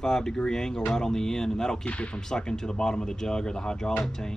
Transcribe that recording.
Degree angle right on the end, and that'll keep it from sucking to the bottom of the jug or the hydraulic tank.